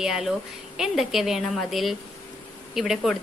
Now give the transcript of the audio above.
അറിയാലോ. എന്തൊക്കെ വേണം അതിൽ? ഇവിടെ.